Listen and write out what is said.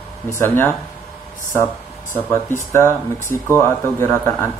Misalnya Zapatista Meksiko atau gerakan anti